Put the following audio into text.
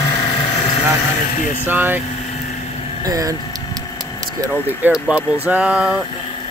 It's 900 PSI, and let's get all the air bubbles out.